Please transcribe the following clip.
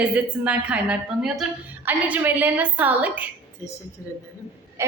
Lezzetinden kaynaklanıyordur. Anneciğim, ellerine sağlık. Teşekkür ederim.